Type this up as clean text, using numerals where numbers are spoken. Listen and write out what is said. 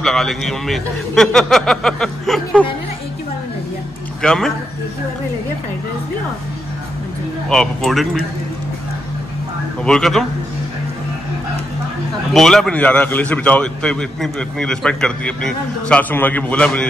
लगा लेंगी मम्मी। मैंने ना एक ही बार में ले लिया। क्या मम्मी? एक ही बार में ले लिया, फ्राइड राइस भी और पकौड़े भी। बोल का तुम बोला भी नहीं जा रहा अगले से, बचाओ इतनी रिस्पेक्ट करती है अपनी सासू माँ की, बोला भी नहीं।